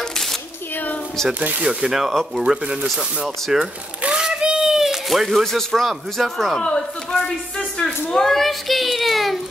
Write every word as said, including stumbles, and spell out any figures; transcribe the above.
Thank you. You said thank you. Okay, now up, oh, we're ripping into something else here. Barbie! Wait, who is this from? Who's that from? Oh, it's the Barbie sisters, more. Skating.